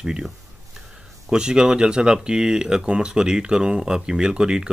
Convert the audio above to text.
Video. कोशिश करूँगा जल्द से जल्द आपकी कमेंट्स को रीड करूँ, आपकी मेल को रीड।